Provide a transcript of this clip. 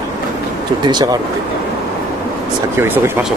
ちょっと電車があるんで、先を急ぎましょう。